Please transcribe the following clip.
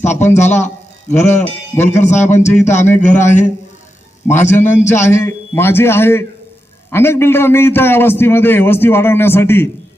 स्थापन झाला. घरं बोलकर साहेबांचे इथं अनेक घरं आहे, महाजनांचे आहे, माझे आहे. अनेक बिल्डरांनी इथं या वस्तीमध्ये वस्ती वाढवण्यासाठी.